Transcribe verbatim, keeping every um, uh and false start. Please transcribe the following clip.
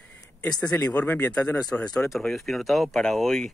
Este es el informe ambiental de nuestro gestor Héctor Javier Ospina Hurtado para hoy.